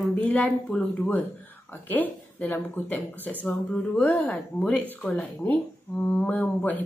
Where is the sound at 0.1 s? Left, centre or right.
Left.